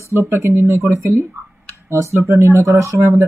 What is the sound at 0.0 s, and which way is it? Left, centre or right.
A woman's voice, right.